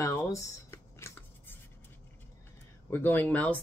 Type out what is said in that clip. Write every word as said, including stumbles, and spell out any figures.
Mouse. We're going mouse.